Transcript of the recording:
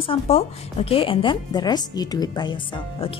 Sample, okay, and then the rest you do it by yourself, okay.